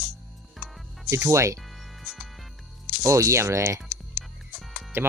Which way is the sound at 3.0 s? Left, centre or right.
Right.